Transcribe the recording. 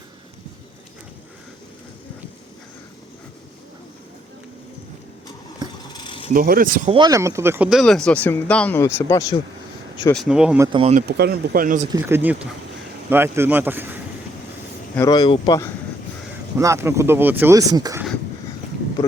До гори Суховоля ми туди ходили зовсім недавно, ви все бачили. Чогось нового ми там вам не покажемо буквально за кілька днів. То давайте ми так героїв УПА в напрямку до вулиці Лисенка.